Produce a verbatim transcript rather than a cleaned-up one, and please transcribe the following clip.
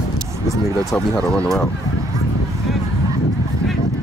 This nigga that taught me how to run the route.